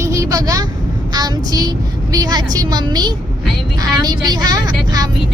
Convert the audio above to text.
ही बघा आमची विहाची मम्मी आणि विहा.